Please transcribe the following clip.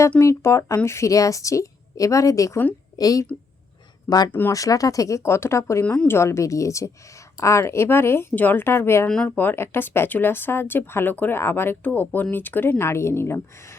7 minute পর আমি ফিরে আসছি। এবারে দেখুন এই মশলাটা থেকে কতটা পরিমাণ জল বেরিয়েছে। আর এবারে জলটার বেরানোর পর একটা স্প্যাচুলার সাহায্যে ভালো করে আবার একটু ওপর নিচ করে নাড়িয়ে নিলাম।